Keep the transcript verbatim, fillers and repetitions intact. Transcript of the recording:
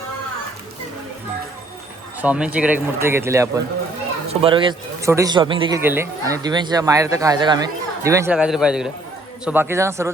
स्वामींची इकडे एक मूर्ती घेतलेली आहे आपण. सो बरोबर, छोटीशी शॉपिंग देखील केली आणि दिव्यांशीला माहेर तर खायचं का आम्ही, दिव्यांशीला काहीतरी पाहिजे इकडे. सो बाकी जण सर्व.